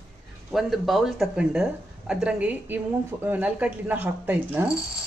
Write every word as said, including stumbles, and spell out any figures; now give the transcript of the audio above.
ಒಂದು ಬೌಲ್ ತಕೊಂಡು ಅದ್ರಂಗೆ ಈ ಮೂಂಗ್ ನೆಲ್ಕಡ್ಲಿನ ಹಾಕ್ತಾ ಇದ್ನ.